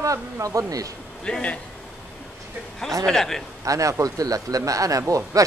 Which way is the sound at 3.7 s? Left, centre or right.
Right.